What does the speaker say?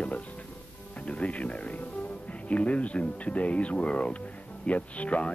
And a visionary. He lives in today's world, yet strives.